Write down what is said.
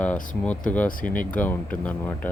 స్మూత్గా సీనిక్గా ఉంటుందన్నమాట.